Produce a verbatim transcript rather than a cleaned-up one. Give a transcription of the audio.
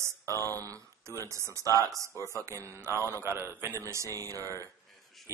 Um, threw it into some stocks or fucking, I don't know, got a vending machine or Yeah, for sure.